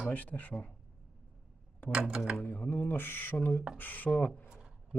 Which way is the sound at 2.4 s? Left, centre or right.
Left.